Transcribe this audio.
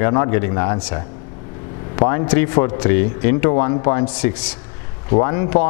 We are not getting the answer. 0.343 into 1.6, 1.